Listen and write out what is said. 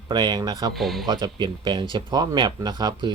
แปลงนะครับผมก็จะเปลี่ยนแปลงเฉพาะ map นะครับพื้น